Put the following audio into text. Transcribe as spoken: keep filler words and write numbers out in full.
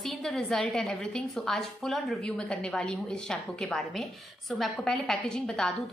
Seen the result and everything. So आज full on review मैं करने वाली हूँ इस शैम्पू के बारे में। सो, मैं आपको पहले पैकेजिंग बता दूँ।